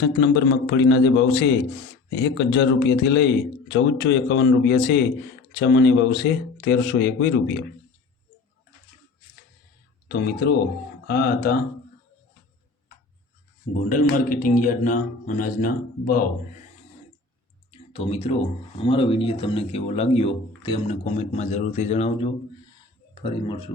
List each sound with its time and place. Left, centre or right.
0.0 s speech: left
10.1 s speech: left
13.8 s speech: left
17.7 s clicking: centre
18.8 s speech: centre